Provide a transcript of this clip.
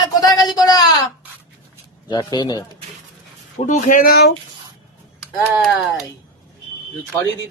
কোথায় গেছি তোরা? যা খেয়ে নে। ফুটু খেয়ে নাও। এই ছড়িয়ে।